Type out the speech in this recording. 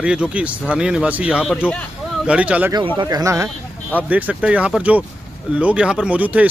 रही है, जो कि स्थानीय निवासी यहाँ पर जो गाड़ी चालक है उनका कहना है। आप देख सकते हैं यहाँ पर जो लोग यहाँ पर मौजूद थे।